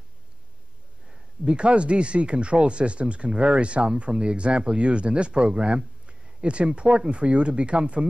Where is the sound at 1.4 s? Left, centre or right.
Right.